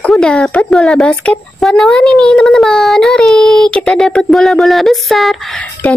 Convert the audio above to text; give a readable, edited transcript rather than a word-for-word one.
Aku dapat bola basket warna-warni nih teman-teman. Hore, kita dapat bola-bola besar. Dan